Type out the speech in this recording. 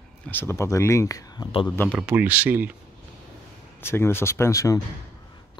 I said about the link, about the damper pulley seal, checking the suspension.